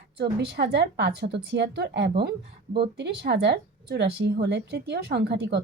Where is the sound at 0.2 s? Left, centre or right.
Right.